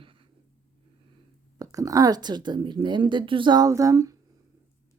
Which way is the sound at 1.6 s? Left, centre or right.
Centre.